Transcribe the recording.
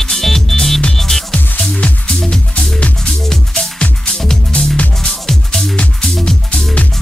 (no speech)